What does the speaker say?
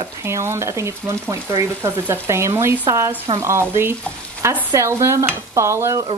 A pound. I think it's 1.3 because it's a family size from Aldi. I seldom follow a